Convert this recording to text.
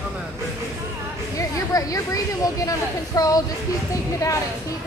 Your breathing will get under control. Just keep thinking about it. Keep